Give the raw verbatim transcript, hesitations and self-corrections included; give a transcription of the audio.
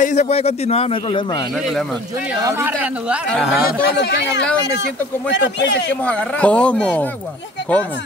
Ahí se puede continuar, no hay problema, no hay problema. Junior, ahorita, ahorita todo lo que han hablado me siento como estos peces que hemos agarrado. ¿Cómo? ¿Cómo?